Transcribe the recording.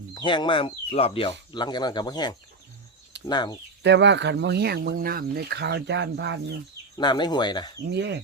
แห้งมารอบเดียว หลังจากนั้นก็บ่แห้งน้ำ แต่ว่าขันบ่แห้งเมืองน้ำในข่าวจานผ่านอยู่ น้ำในห้วยนะ เนี่ย